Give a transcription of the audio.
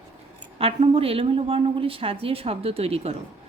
8 নম্বর, এলোমেলো বর্ণগুলি সাজিয়ে শব্দ তৈরি করো।